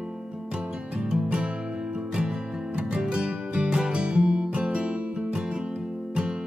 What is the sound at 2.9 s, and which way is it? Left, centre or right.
Music, right.